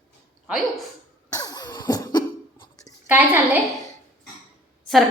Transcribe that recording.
आयु, काय चाललंय? सर.